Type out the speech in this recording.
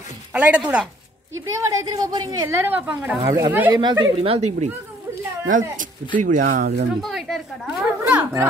லைட்டா தூடா. இப்படியே வாடா எடுத்துட்டு போக போறீங்க, எல்லாரும் பாப்பாங்கடா. அப்படியே மேல தூக்கி பிடி, மேல தூக்கி பிடி, மேல தூக்கி பிடி. ஆ, அப்படிதான். ரொம்ப வெயிட்டா இருக்காடா.